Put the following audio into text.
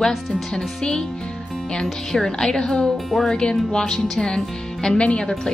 West in Tennessee, and here in Idaho, Oregon, Washington, and many other places.